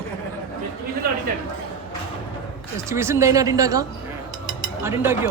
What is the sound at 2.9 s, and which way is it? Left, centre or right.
Speech, centre.